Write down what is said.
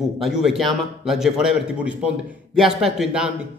La Juve chiama, la J Forever TV risponde. Vi aspetto in tanti.